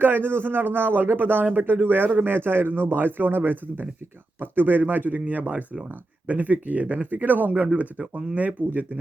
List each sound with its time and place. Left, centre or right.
0.0 s a man's voice: right